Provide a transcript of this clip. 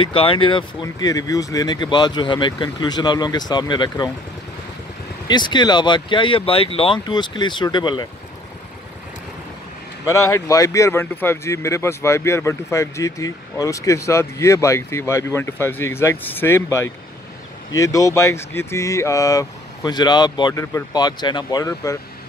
Kind enough उनके reviews लेने के बाद जो है मैं एक कंक्लूजन आप लोगों के सामने रख रहा हूँ। इसके अलावा क्या ये bike long tours के लिए सूटेबल है? When I had YBR 125G, मेरे पास YBR 125G थी और उसके साथ ये बाइक थी YB 125G, exact same bike. ये दो बाइक्स की थी खुंजराब बॉर्डर पर, पाक चाइना बॉर्डर पर।